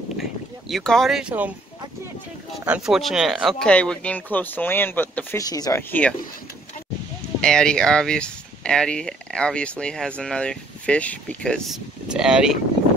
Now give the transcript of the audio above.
You caught it? So unfortunate. Okay, we're getting close to land, but the fishies are here. Addie obviously has another fish because it's Addie.